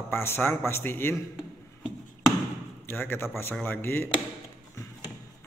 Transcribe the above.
Pasang, pastiin ya, kita pasang lagi.